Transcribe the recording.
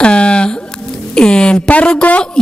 El párroco.